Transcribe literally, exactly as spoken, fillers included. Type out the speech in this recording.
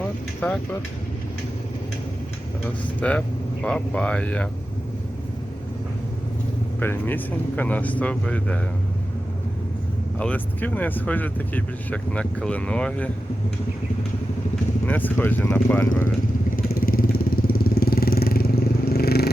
От так от росте папая. Прямісінько на стовбурі дерева. А листки в неї схожі такі більш як на кленові, не схожі на пальмові.